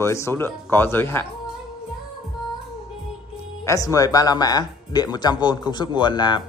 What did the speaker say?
Với số lượng có giới hạn. S10 ba la mã, điện 100V, công suất nguồn là.